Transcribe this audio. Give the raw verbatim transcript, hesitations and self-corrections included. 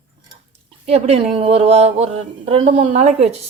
எப்படி நீங்கள் ஒரு வா ஒரு ரெண்டு மூணு நாளைக்கு வச்சு.